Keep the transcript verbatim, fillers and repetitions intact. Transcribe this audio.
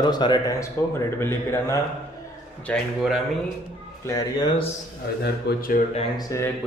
सारे टैंक्स को, red belly piranha, giant gourami, clarias, और इधर कुछ टैंक्स है।